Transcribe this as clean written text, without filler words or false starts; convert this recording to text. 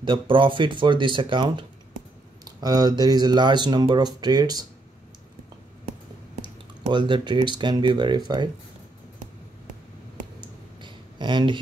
The profit for this account. There is a large number of trades. All the trades can be verified. And